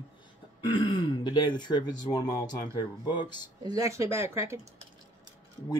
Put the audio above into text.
The Day of the Triffids is one of my all-time favorite books. Is it actually about a kraken? We